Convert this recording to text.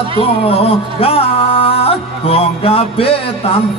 Τον καπέταν.